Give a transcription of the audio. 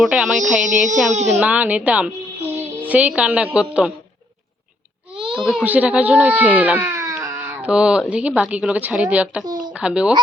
ওটাই আমাকে খাইয়ে দিয়েছে, আমি যদি না নিতাম সেই কান্না করতো। তোকে খুশি রাখার জন্য আমি খেয়ে নিলাম। তো দেখি বাকিগুলোকে ছাড়িয়ে দিও, একটা খাবে ও।